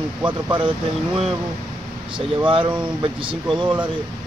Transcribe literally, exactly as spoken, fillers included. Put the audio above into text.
Cuatro pares de tenis nuevos, se llevaron veinticinco dólares.